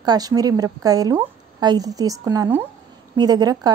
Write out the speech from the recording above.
కాశ్మీరీ మిరపకాయలు 5 తీసుకున్నాను. మీ దగ్గర